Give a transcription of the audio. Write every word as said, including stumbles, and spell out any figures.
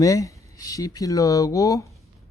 C 필러하고.